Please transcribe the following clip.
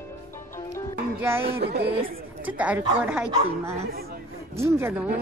ジンジャーエールです。ちょっとアルコール入っています。神社の応